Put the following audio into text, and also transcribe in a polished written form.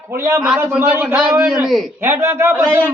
ખોડિયા મગજમારી કરાવે ને. હેડવા કા પછી.